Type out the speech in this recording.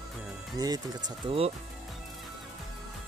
Ya, ini tingkat 1.